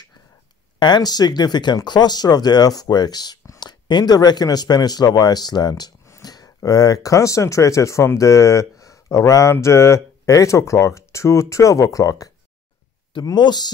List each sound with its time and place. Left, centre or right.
0.7 s speech: left
13.2 s speech: left